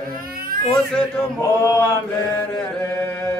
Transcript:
Usitumua mberere.